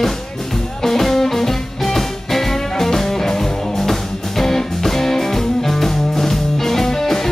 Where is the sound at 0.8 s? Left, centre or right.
Centre.